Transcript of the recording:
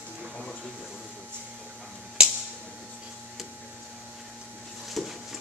How much is it? What is it?